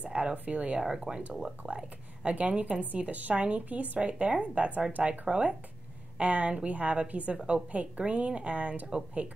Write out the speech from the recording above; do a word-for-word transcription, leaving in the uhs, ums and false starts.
At Ophelia are going to look like. Again, you can see the shiny piece right there. That's our dichroic. And we have a piece of opaque green and opaque